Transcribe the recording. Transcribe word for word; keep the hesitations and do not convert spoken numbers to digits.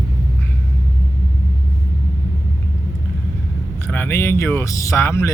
ขณะนี้ยังอยู่สามเหลี่ยม